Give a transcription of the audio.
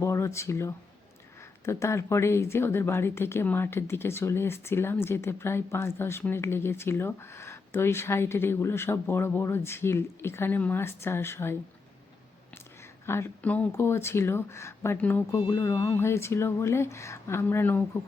বড় ছিল। তো তারপরে এই যে ওদের বাড়ি থেকে মাঠের দিকে চলে এসেছিলাম, যেতে প্রায় 5-10 মিনিট লেগেছিল। তো ওই সাইডের এগুলো সব বড় বড় ঝিল, এখানে মাছ চাষ হয়। আর নৌকোও ছিল, বাট নৌকোগুলো রং হয়েছিল বলে আমরা নৌকো।